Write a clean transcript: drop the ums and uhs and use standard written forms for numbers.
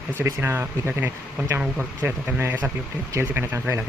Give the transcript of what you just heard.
એસસીબીસીના વિદ્યાર્થીને 95 ઉપર છે તો તેમને એસઆરપીએફ કે જીએલસીપીના ચાન્સ રહેલા છે.